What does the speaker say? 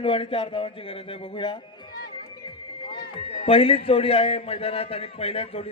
आणि 4 धावांची गरज आहे. बघूया, पहिलीच जोडी आहे मैदानात आणि पहिल्याच जोडी.